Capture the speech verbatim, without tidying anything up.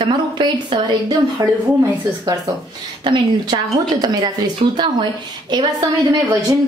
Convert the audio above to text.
તમારું પેટ સવારે એકદમ હળવું મહેસૂસ કરશો. તમે ચાહો તો તમે રાત્રે સૂતા હોય એવા સમયે તમે વજન